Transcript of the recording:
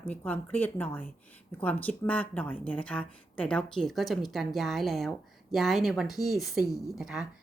มีความเครียดหน่อย มีความคิดมากหน่อยเนี่ยนะคะ แต่ดาวเกตก็จะมีการย้ายแล้ว ย้ายในวันที่ 4 นะคะ